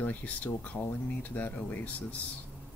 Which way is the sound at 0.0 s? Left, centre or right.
Left.